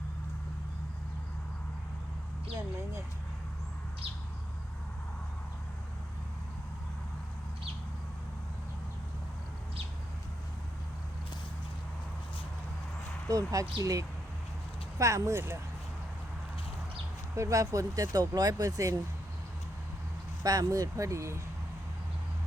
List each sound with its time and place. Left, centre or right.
13.2 s speech: right
17.3 s speech: right
20.4 s speech: right